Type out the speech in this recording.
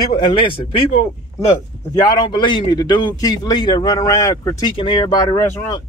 People, and listen, people, look, if y'all don't believe me, the dude Keith Lee that run around critiquing everybody's restaurant.